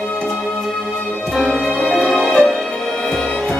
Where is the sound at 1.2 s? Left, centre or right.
Centre.